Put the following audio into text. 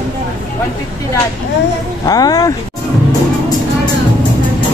150 daddy. Ah.